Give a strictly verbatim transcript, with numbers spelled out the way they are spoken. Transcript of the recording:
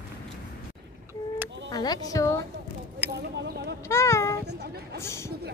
Aleksiu! Cześć!